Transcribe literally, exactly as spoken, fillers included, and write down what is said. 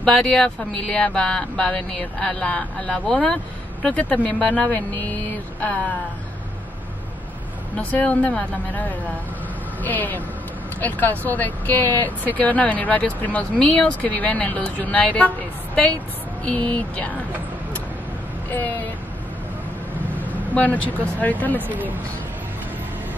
Varia familia va, va a venir a la, a la boda. Creo que también van a venir a... no sé dónde más, la mera verdad. Eh, el caso de que sé que van a venir varios primos míos que viven en los United States y ya. Eh, bueno chicos, ahorita les seguimos.